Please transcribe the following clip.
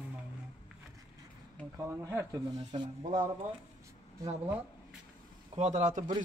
Qalanlar har turli masalan. Bular bor. Mana bular kvadrati.